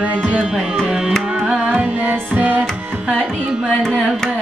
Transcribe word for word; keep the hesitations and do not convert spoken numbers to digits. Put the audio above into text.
ಭಜ ಭಜ ಮಾನಸ ಹರಿ ಮನ.